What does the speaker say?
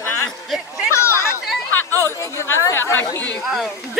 Not. Oh, I said Hakeem.